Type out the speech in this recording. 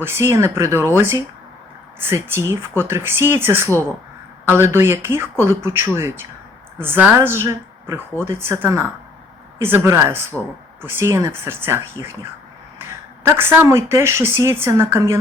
Посіяне при дорозі – це ті, в котрих сіється слово, але до яких, коли почують, зараз же приходить сатана і забирає слово, посіяне в серцях їхніх. Так само й те, що сіється на кам'яному.